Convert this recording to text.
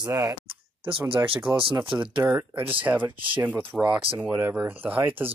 That. This one's actually close enough to the dirt. I just have it shimmed with rocks and whatever. The height has